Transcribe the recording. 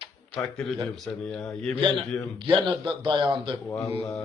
Takdir ediyorum seni ya. Yemin ediyorum. Gene dayandık. Vallahi.